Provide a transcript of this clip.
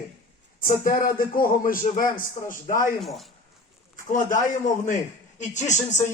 Це те, ради кого ми живемо, страждаємо, вкладаємо в них і тішимося.